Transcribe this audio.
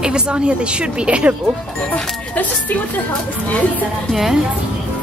If it's on here, they should be edible. Let's just see what the hell this is. Yeah.